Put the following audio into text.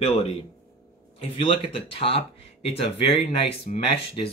If you look at the top, it's a very nice mesh design.